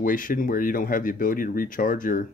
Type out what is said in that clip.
Situation where you don't have the ability to recharge your